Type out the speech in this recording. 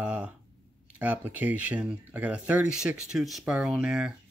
Application. I got a 36 tooth spur on there.